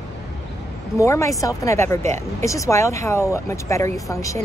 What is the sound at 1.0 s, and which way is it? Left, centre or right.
Speech, centre.